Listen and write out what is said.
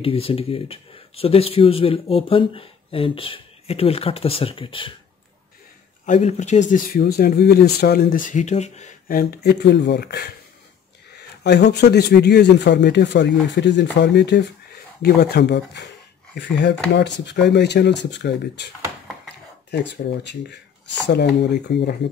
Degree centigrade. So this fuse will open and it will cut the circuit. I will purchase this fuse and we will install in this heater and it will work. I hope so this video is informative for you. If it is informative, give a thumb up. If you have not subscribed my channel, subscribe it. Thanks for watching. Assalamu alaikum wa rahmatullahi.